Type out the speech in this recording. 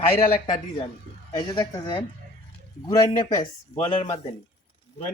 Viral একটা design, এই যে দেখতেছেন গুরাইনে পেস বলের মাধ্যমে।